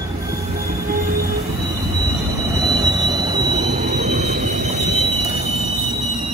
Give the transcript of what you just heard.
(no speech)